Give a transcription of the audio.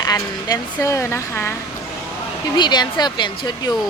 อันแดนเซอร์นะคะ พี่ๆแดนเซอร์เปลี่ยนชุดอยู่